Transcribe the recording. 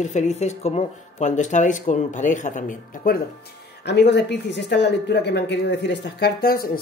Felices como cuando estabais con pareja también, ¿de acuerdo? Amigos de Piscis, esta es la lectura que me han querido decir estas cartas.